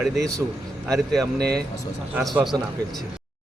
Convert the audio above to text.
દઈશું. આ રીતે અમને આશ્વાસન આપેલ છે.